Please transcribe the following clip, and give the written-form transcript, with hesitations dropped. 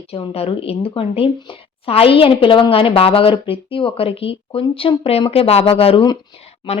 ఇచ్చే ఉంటారు. ఎందుకంటే సాయి అని పిలవంగానే బాబాగారు ప్రతి ఒక్కరికి కొంచెం ప్రేమకే బాబాగారు మన.